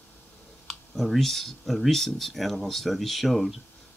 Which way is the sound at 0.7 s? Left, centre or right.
Centre.